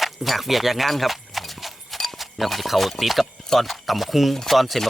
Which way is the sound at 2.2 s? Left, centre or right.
Centre.